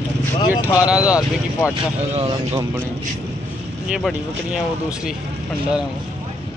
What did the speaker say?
ये 18,000 रुपये की पाठ है। कंपनी। ये बड़ी बकरियाँ, वो दूसरी फंडर है वो।